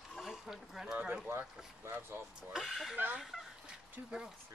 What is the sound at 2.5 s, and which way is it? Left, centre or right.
Speech, centre.